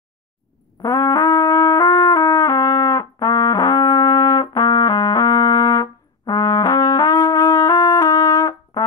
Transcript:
(no speech)